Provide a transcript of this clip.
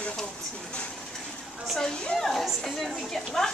The whole team. So yeah, and then we get lots.